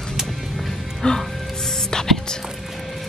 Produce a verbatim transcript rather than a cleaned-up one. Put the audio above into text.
Stop it.